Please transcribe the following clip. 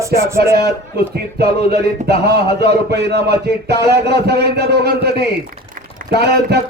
आखाड्यात कुस्ती चालू झाली. 10,000 रुपये इनामाची. टाळ्या करा सगळ्यांच्या दोघांसाठी. टाळ्यांचा.